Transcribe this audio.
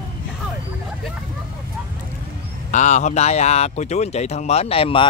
Hôm nay cô chú anh chị thân mến, em.